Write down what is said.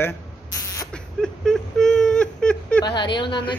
Pasaría una noche.